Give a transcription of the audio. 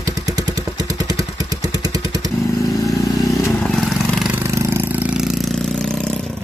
(no speech)